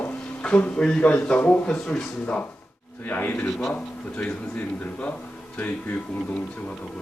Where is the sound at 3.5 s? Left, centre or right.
Centre.